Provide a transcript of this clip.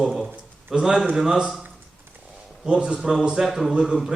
Ви знаєте, для нас, хлопці з правого сектору, великим